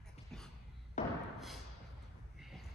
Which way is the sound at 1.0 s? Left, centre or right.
Left.